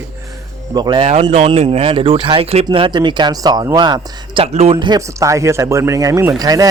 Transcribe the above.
บอกแล้วโนหนึ่งนะฮะเดี๋ยวดูท้ายคลิปนะฮะจะมีการสอนว่าจัด rune เทพสไตล์เฮียสาย burn เป็นยังไงไม่เหมือนใครแน่